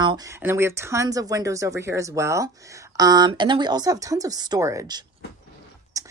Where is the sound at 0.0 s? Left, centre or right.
Centre.